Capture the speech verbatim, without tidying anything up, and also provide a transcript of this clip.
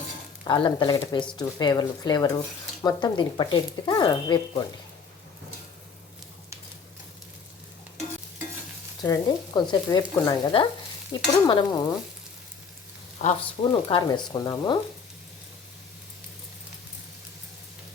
అల్లం తెల్లగడ్డ paste flavour flavour మొత్తం దీనికి పట్టేటట్టుగా వేపుకోండి. చూడండి, కొంతసేపు వేపుకున్నాం కదా. ఇప్పుడు మనము హాఫ్ స్పూను కారం వేసుకుందాము.